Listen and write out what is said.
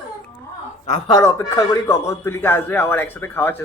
আবার অপেক্ষা করি কখন তুলিকা আসবে, আবার একসাথে খাওয়ার।